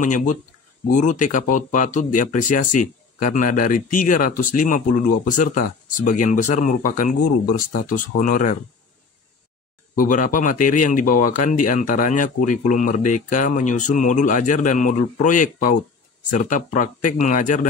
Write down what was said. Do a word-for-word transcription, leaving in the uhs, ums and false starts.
Menyebut guru T K PAUD patut diapresiasi karena dari tiga ratus lima puluh dua peserta, sebagian besar merupakan guru berstatus honorer. Beberapa materi yang dibawakan diantaranya kurikulum merdeka, menyusun modul ajar dan modul proyek PAUD, serta praktek mengajar.